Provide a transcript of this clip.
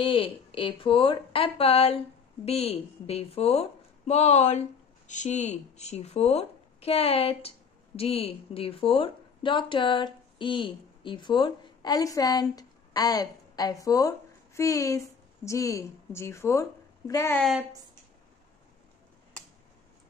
A for apple, B, B for ball, C, C for cat, D, D for doctor, E, E for elephant, F, F for fish, G, G for grapes.